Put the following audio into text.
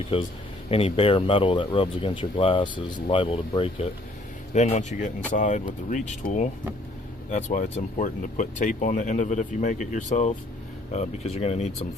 Because any bare metal that rubs against your glass is liable to break it. Then once you get inside with the reach tool, that's why it's important to put tape on the end of it if you make it yourself, because you're going to need some